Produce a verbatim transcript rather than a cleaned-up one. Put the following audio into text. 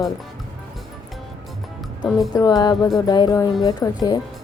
તો મિત્રો, આ બધો ડાયરો અહીં બેઠો છે.